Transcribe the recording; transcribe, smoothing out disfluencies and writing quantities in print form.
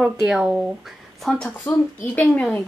볼게요. 선착순 200명에게.